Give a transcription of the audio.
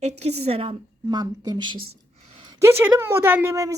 Etkisiz eleman demişiz. Geçelim modellememize.